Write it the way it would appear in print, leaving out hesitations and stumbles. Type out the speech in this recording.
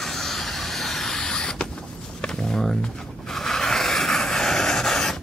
One.